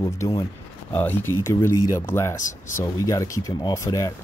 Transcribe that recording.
of doing. He could really eat up glass. So we got to keep him off of that.